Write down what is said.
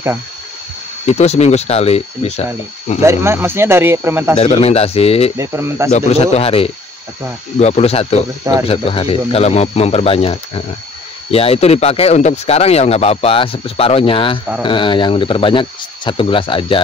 Kang? Itu seminggu sekali bisa. Sekali. Dari maksudnya dari fermentasi. Dari fermentasi. Dari fermentasi 21 hari. 21 hari kalau mau memperbanyak. Ya itu dipakai untuk sekarang ya nggak apa-apa, separohnya. Yang diperbanyak satu gelas aja.